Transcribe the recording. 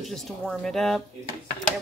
Just to warm it up.